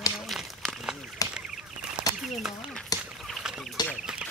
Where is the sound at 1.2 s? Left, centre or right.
Left.